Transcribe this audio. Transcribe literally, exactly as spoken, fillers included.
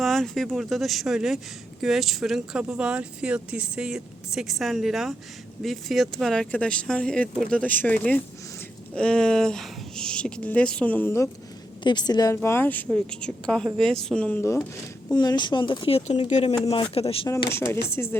Var ve burada da şöyle güveç fırın kabı var. Fiyatı ise seksen lira bir fiyatı var arkadaşlar. Evet, burada da şöyle e, şu şekilde sunumluk tepsiler var. Şöyle küçük kahve sunumlu. Bunların şu anda fiyatını göremedim arkadaşlar ama şöyle sizlere.